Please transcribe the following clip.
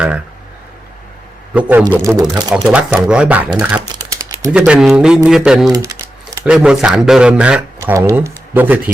ลูกอมหลวงปู่หมุนครับออกจากวัด200 บาทแล้วนะครับ นี่จะเป็น เลขมวลสารเดิมนะฮะของดวงเศรษฐี